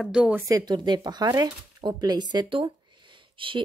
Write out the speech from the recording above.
Două seturi de pahare, o playset-ul și